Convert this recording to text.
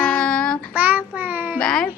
Bye bye. Bye.